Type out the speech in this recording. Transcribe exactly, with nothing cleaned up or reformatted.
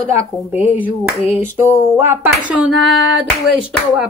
Com beijo. Estou apaixonado, estou apaixonado.